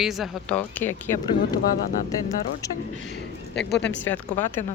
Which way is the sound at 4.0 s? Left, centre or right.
Centre.